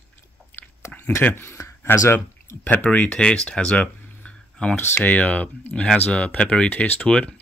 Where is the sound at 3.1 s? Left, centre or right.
Left.